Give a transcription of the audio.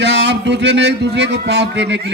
आप दूसरे ने एक दूसरे को पास देने के लिए।